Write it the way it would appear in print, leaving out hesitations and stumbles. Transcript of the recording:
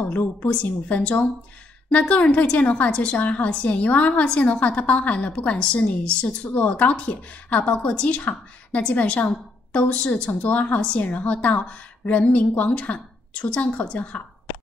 路，步行5分钟。那个人推荐的话就是2号线，因为2号线的话，它包含了不管是你是坐高铁，还有包括机场，那基本上都是乘坐2号线，然后到人民广场出站口就好。